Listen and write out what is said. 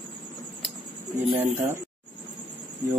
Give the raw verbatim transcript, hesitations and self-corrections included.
Pin enter. Yo.